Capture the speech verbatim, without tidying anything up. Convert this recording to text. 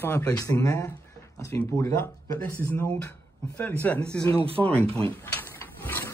Fireplace thing there, that's been boarded up, but this is an old, I'm fairly certain this is an old firing point.